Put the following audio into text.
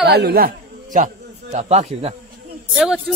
आलू ना चा चा पाखी ना। एगो।